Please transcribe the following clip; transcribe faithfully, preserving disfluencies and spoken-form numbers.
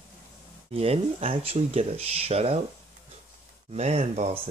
Niemi actually get a shutout? Man, Boston.